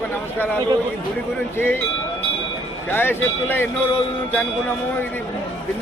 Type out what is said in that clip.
నమస్కారాలు. ఈ గుడి గురించి ఛాయశక్తుల ఎన్నో రోజుల నుంచి అనుకున్నాము. ఇది.